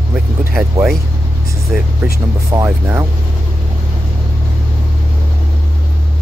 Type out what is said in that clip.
Making good headway. This is the bridge number 5 now.